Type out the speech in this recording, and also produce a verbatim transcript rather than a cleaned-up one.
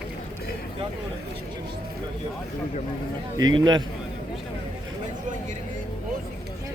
İyi günler.